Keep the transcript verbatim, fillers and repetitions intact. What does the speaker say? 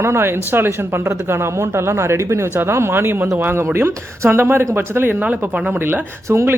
நான் இன்ஸ்டாலேஷன் பண்ணுறதுக்கான அமௌண்ட் எல்லாம் நான் ரெடி பண்ணி வச்சாதான் மானியம் வந்து வாங்க முடியும். ஸோ அந்த மாதிரி இருக்கும் பட்சத்தில் என்னால் இப்போ பண்ண முடியல. ஸோ உங்களுக்கு.